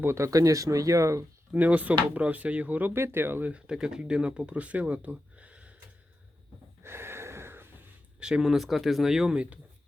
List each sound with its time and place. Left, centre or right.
0.0 s speech: right
1.5 s speech: right
2.9 s speech: right
3.5 s speech: centre
6.8 s gasp: right
8.2 s speech: centre